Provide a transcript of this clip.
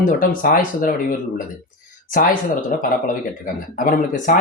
பூந்தோட்டம் சாய் சதுர வடிவில் உள்ளது. சாய் சதுரத்தோட பரப்பளவு கேட்டிருக்காங்க. அப்போ நம்மளுக்கு சாய்